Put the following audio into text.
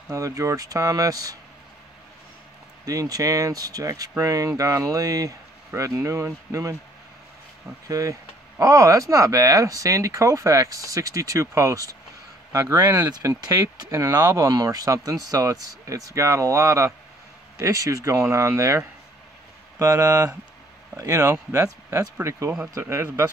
Another George Thomas, Dean Chance, Jack Spring, Don Lee, Fred Newman. Okay. Oh, that's not bad. Sandy Koufax, 62 post. Now, granted, it's been taped in an album or something, so it's got a lot of issues going on there. But you know, that's pretty cool. That's the best.